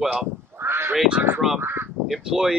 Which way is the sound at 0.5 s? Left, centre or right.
Right.